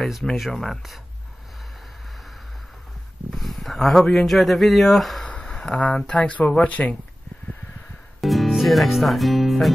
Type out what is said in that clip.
Measurement. I hope you enjoyed the video and thanks for watching. See you next time. Thank